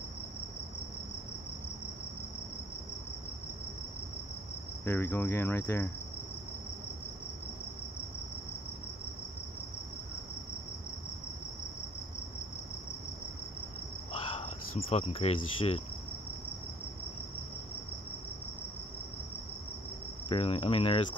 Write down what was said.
There we go again, right there. Wow, some fucking crazy shit. Barely, I mean, there is